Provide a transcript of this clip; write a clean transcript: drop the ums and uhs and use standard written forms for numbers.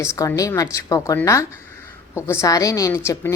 చేసుకోండి మర్చిపోకుండా. ఒకసారి నేను చెప్పిన.